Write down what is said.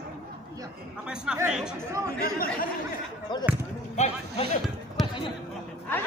Aparece na frente. Vai, vai.